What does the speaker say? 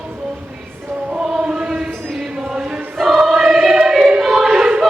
Ангели співають, царі вітають.